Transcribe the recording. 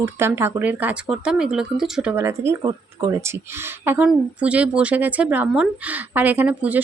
ঘুরতাম, ঠাকুরের কাজ করতাম, এগুলো কিন্তু ছোটোবেলা থেকেই করেছি। এখন পুজোয় বসে গেছে ব্রাহ্মণ, আর এখানে পুজো।